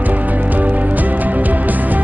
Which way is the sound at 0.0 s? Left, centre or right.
Right.